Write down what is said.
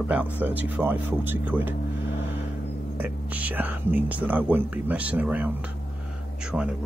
About 35-40 quid. It means that I won't be messing around trying to